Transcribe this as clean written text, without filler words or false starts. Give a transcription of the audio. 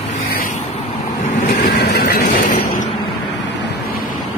(no speech)